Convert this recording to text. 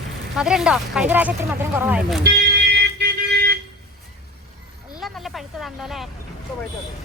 മധുരം ഉണ്ടോ? കഴിഞ്ഞ പ്രാവശ്യം ഇത്തിരി മധുരം കുറവായിരുന്നു. എല്ലാം നല്ല പഴുത്തതാണല്ലോ അല്ലേ?